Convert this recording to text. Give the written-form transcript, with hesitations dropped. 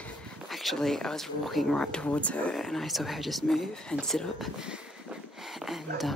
Actually, I was walking right towards her and I saw her just move and sit up. And